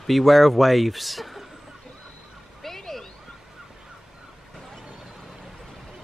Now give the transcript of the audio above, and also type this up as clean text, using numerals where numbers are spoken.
Beware of waves.